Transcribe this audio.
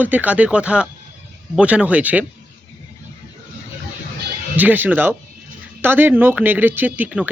বলতে কাদের কথা বোঝানো হয়েছে? জিজ্ঞাসা চিহ্ন দাও। তাদের নখ নেগড়ের চেয়ে তীক্ষ্ণ।